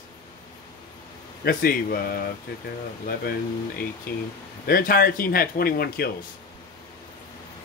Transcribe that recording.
Let's see, 11, 18. Their entire team had 21 kills.